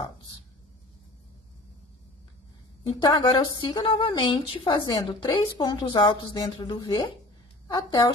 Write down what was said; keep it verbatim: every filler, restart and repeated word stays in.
Altos. Então, agora, eu sigo novamente fazendo três pontos altos dentro do V até o